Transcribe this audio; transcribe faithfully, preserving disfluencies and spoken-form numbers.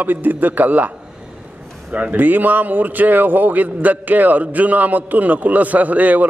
ಬಿದ್ದಿದ್ದಕ್ಕಲ್ಲ, ಭೀಮಾ ಮೂರ್ಛೆ ಹೋಗಿದ್ದಕ್ಕೆ ಅರ್ಜುನ ಮತ್ತು ನಕುಲ ಸಹದೇವರ.